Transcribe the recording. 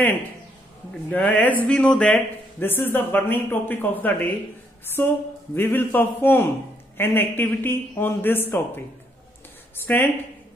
And as we know that this is the burning topic of the day, so we will perform an activity on this topic. Student,